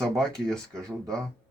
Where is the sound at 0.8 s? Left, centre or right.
Right.